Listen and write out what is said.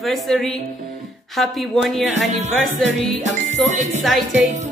Anniversary. Happy 1 year anniversary. I'm so excited.